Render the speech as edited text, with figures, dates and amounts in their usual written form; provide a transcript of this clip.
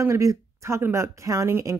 I'm going to be talking about counting and